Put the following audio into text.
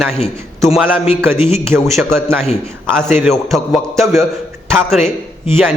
नाही, तुम्हाला मी कधीही घेऊ शकत नाही, असे रोखठोक वक्तव्य ठाकरे यांनी.